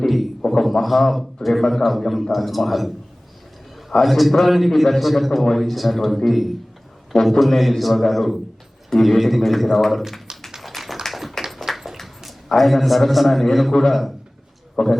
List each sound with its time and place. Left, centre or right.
0.0 s a sound: centre
0.6 s a man's voice: centre
10.6 s tap: centre
11.0 s a sound: centre
12.5 s a man's voice: centre
14.8 s a man's voice: centre